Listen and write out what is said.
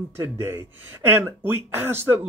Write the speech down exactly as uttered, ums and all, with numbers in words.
Today. And we ask that